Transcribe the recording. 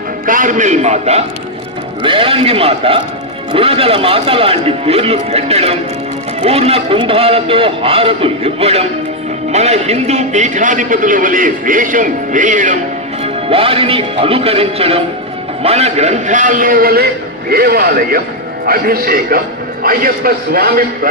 Carmel మాత, వేళంగి మాత, గుణదల మాత లాంటి పేర్లు పెట్టడం, పూర్ణ కుంభాలతో హారతులివ్వడం, మన హిందూ పీఠాధిపతుల వలె వేషం వేయడం, వారిని అనుకరించడం, మన గ్రంథాల్లో వలె దేవాలయం, అభిషేకం, అయ్యప్ప స్వామి.